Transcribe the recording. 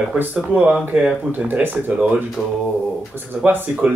Questo tuo anche appunto interesse teologico, questa cosa qua si collega.